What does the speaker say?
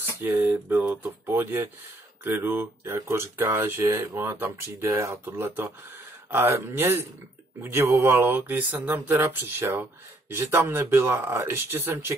Prostě bylo to v pohodě, v klidu, jako říká, že ona tam přijde a tohleto. A mě udivovalo, když jsem tam teda přišel, že tam nebyla a ještě jsem čekal.